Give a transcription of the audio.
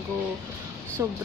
Sobra.